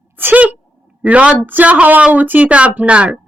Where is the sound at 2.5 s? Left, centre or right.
Right.